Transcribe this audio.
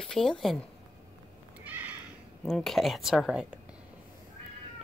Feeling? Okay, it's all right.